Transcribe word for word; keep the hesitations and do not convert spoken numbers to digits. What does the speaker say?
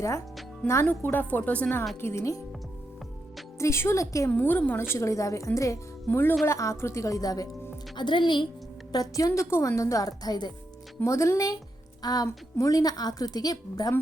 ನಾನು ಕೂಡ ಫೋಟೋಸನ್ನು ಹಾಕಿದ್ದೀನಿ. ತ್ರಿಶೂಲಕ್ಕೆ ಮೂರು ಮೊಣಚುಗಳಿದ್ದಾವೆ, ಅಂದರೆ ಮುಳ್ಳುಗಳ ಆಕೃತಿಗಳಿದ್ದಾವೆ. ಅದರಲ್ಲಿ ಪ್ರತಿಯೊಂದಕ್ಕೂ ಒಂದೊಂದು ಅರ್ಥ ಇದೆ. ಮೊದಲನೇ ಆ ಮುಳ್ಳಿನ ಆಕೃತಿಗೆ ಬ್ರಹ್ಮ.